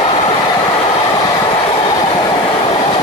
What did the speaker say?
(no speech)